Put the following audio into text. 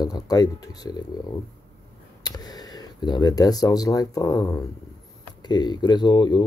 가까이 붙어 있어야 되고요. 그 다음에 that sounds like fun. 오케이. 그래서 요